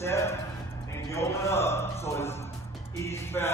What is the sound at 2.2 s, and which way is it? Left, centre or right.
Speech, centre.